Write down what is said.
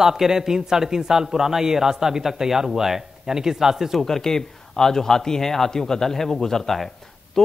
आप कह रहे हैं 3-3.5 साल पुराना ये रास्ता अभी तक तैयार हुआ है, यानी कि इस रास्ते से होकर के जो हाथी हैं, हाथियों का दल है वो गुजरता है। तो।